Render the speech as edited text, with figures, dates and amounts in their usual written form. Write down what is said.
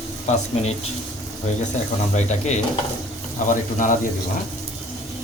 5 minute হয়ে গেছে, এখন আমরা এটাকে আবার একটু নাড়া দিয়ে দিব। হ্যাঁ।